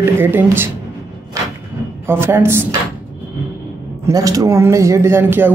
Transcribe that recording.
8 inch. और friends next room हमने ये डिज़ाइन किया।